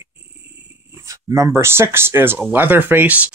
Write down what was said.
Number 6 is Leatherface.